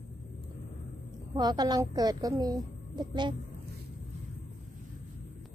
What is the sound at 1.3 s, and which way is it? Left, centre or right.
A woman's voice, centre.